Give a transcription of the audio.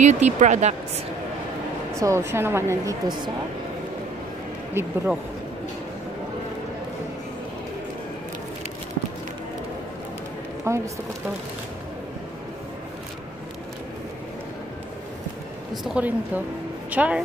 Beauty products. So, siya naman nandito sa libro. Ay, gusto ko to. Gusto ko rin to. Char!